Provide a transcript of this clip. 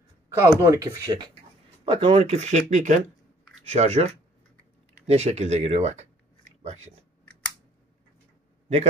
Kaldı 12 fişek. Bakın 12 fişekliyken şarjör ne şekilde giriyor bak. Bak şimdi. Ne